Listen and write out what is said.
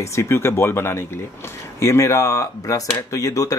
CPU के ball बनाने के लिए। ये मेरा ब्रश है, तो ये दो तरह।